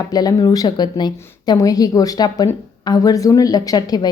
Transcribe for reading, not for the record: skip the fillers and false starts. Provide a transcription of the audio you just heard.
आपल्याला मिळू शकत नाही. त्यामुळे ही गोष्ट आपण आवर्जून लक्षात ठेवायची.